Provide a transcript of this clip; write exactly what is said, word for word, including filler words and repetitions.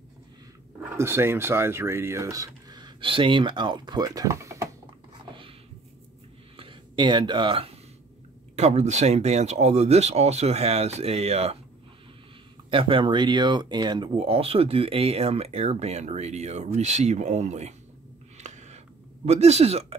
The same size radios, same output, and uh, cover the same bands, although this also has a uh, F M radio and will also do A M airband radio, receive only. But this is